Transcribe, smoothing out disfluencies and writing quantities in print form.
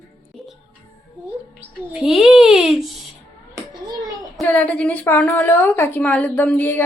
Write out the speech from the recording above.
Fish. একটা জিনিস পাওনা হলো, কাকিমা আলুর দম দিয়ে গেল।